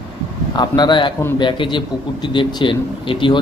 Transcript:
আপনারা এখন ব্যাকে যে পুকুরটি দেখছেন এটি।